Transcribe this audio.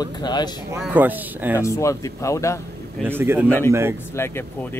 Crush. Crush and that's what the powder. You can use to get the nutmeg. Cooks like a pudding.